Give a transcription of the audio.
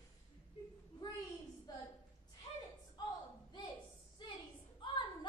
Grieves the tenants of this city's.